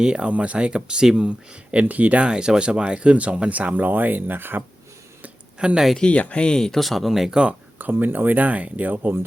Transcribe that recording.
เอามาใช้กับซิม NT ได้สบายๆขึ้น 2,300 นะครับ ท่านใดที่อยากให้ทดสอบตรงไหนก็คอมเมนต์เอาไว้ได้ เดี๋ยวผม